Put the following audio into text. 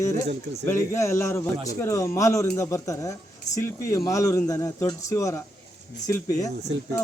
ಬೆಳಿಗ್ಗೆ ಎಲ್ಲರೂ ಅರ್ಚಕರು ಮಾಲೂರಿಂದ ಬರ್ತಾರೆ. ಶಿಲ್ಪಿ ಮಾಲೂರಿಂದಾನೆ, ದೊಡ್ಡ ಶಿವರ ಶಿಲ್ಪಿ.